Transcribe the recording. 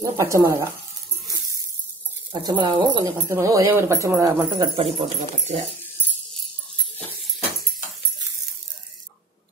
பச்சை மிளகா, பச்சை மிளகாவும் கொஞ்சம் பச்சை மிளகா, ஒரே ஒரு பச்சை மிளகா மட்டும் கட் பண்ணி போட்டிருக்கேன் பச்சையை.